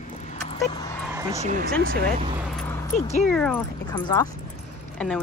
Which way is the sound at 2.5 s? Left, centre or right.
Centre.